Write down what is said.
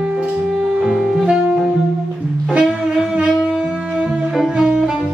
(no speech)